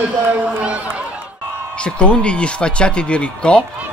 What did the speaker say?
Secondi gli sfacciati di Riccò.